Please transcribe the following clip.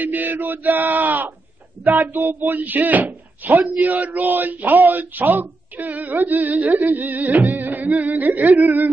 미로다. 나도 본심 선녀로서 적겨지.